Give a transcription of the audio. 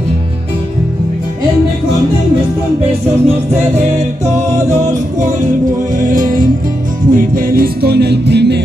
El mejor de nuestros besos, no sé de todos cuál fue. Fui feliz con el primero.